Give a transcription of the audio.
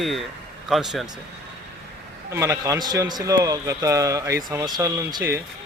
Constituency. మన కాన్స్టిట్యుయెన్సీలో గత 5 సంవత్సరాల నుంచి.